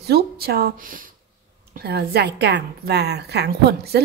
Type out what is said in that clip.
Giúp cho giải cảm và kháng khuẩn rất.